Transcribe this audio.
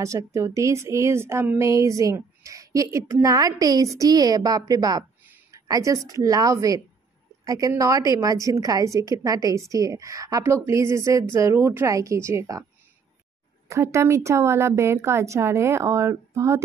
सकते हो। This is amazing, ये इतना टेस्टी है, बाप रे बाप। I just love it, I can not imagine guys ये कितना टेस्टी है। आप लोग प्लीज़ इसे ज़रूर ट्राई कीजिएगा। खट्टा मीठा वाला बेर का अचार है और बहुत।